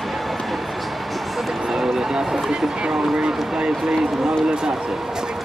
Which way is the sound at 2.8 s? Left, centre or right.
Right.